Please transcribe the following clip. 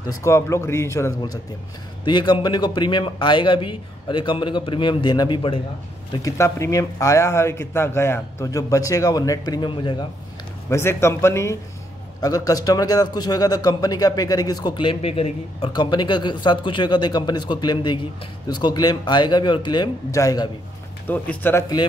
तो उसको आप लोग री इंश्योरेंस बोल सकते हैं। तो ये कंपनी को प्रीमियम आएगा भी और ये कंपनी को प्रीमियम देना भी पड़ेगा। तो कितना प्रीमियम आया है कितना गया, तो जो बचेगा वो नेट प्रीमियम हो जाएगा। वैसे कंपनी अगर कस्टमर के साथ कुछ होएगा तो कंपनी क्या पे करेगी, इसको क्लेम पे करेगी, और कंपनी के साथ कुछ होएगा तो कंपनी इसको क्लेम देगी, तो इसको क्लेम आएगा भी और क्लेम जाएगा भी। तो इस तरह क्लेम।